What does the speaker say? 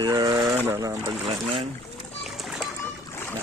Saya dalam perjalanan.